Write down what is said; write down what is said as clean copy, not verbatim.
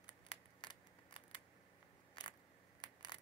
(no speech)